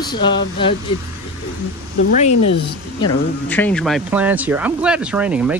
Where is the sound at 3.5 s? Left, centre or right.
Centre.